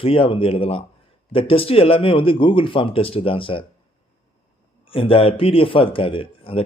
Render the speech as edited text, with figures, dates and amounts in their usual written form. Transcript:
ஃப்ரீயாக வந்து எழுதலாம். இந்த டெஸ்ட்டு எல்லாமே வந்து Google form test தான் சார். இந்த பிடிஎஃபாக இருக்காது. அந்த.